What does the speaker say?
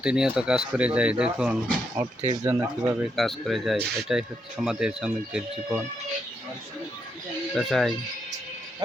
প্রতিনিয়ত কাজ করে যায়। দেখুন অর্থের জন্য কিভাবে কাজ করে যায়, এটাই হচ্ছে আমাদের শ্রমিকদের জীবন। পেশায়।